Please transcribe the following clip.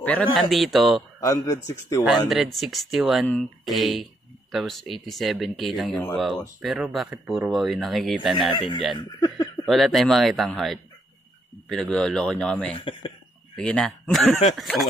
Pero nandito, 161. 161K, tapos 87K lang yung wow. Marcos. Pero bakit puro wow yung nakikita natin dyan? Wala tayong makitang heart. Pinagloloko nyo kami. Sige na.